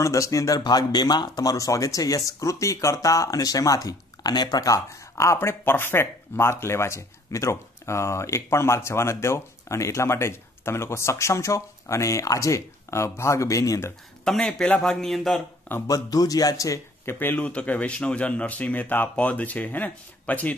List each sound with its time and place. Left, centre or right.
0.0 s speech: left
14.2 s speech: centre
15.9 s speech: left
17.0 s speech: left
17.5 s speech: centre